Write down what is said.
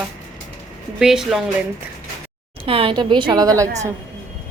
বেশ long length. হ্যাঁ, এটা বেশ আলাদা লাগছে।